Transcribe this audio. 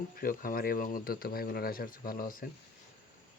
প্রিয় খামারি এবং উদ্যোক্তা ভাই বোনেরা, আশা করছি ভালো আছেন।